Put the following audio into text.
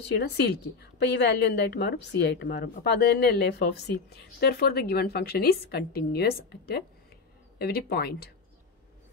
ചെയ്യണം? സിയിലേക്ക്. അപ്പോൾ ഈ വാല്യൂ എന്തായിട്ട് മാറും? സി ആയിട്ട് മാറും. അപ്പോൾ അത് തന്നെയല്ലേ f of c? Therefore, the given function is continuous at every point.